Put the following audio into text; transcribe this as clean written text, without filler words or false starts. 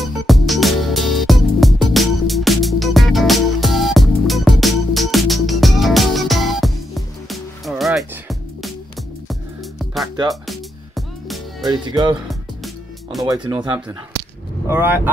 All right, packed up, ready to go, on the way to Northampton. All right,